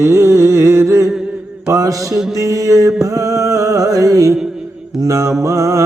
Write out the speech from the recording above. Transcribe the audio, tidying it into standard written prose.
পাশ দিয়ে ভাই। নামাজ।